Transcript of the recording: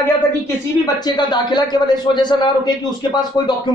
गया था कि किसी भी बच्चे का दाखिला केवल इस वजह से ना रुके कि उसके पास कोई डॉक्यूमेंट।